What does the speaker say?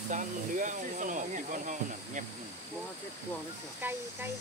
ຊານມັນເຫຼືອເອົາເນາະ ທີ່ບ່ອນເຮົານັ້ນແງບ. ບໍ່ ເຮັດກວາງໄດ້ ໄກ່ ໄກ່